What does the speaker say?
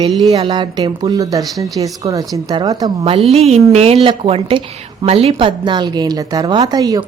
వెళ్ళి అలా టెంపుల్లో దర్శనం చేసుకొని వచ్చిన తర్వాత మళ్ళీ ఇన్నేళ్లకు అంటే మళ్ళీ 14 ఏళ్ళ తర్వాత ఈ యొక్క